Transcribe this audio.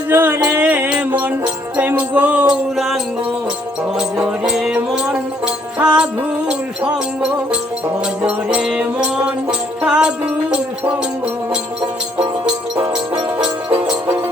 ভজরে মন প্রেম গৌরাঙ্গ, ভজরে মন সাধুর সঙ্গ, ভজরে মন সাধুর সঙ্গ।